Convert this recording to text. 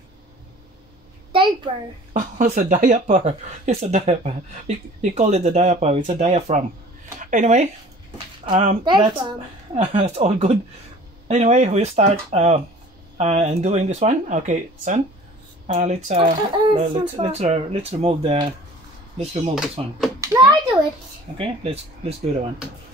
Diaper. Oh, it's a diaper. It's a diaper. You call it a diaper. It's a diaphragm. Anyway, that's all good. Anyway, we start and doing this one. Okay, son. Let's remove this one. No, I do it. Okay, let's do the one.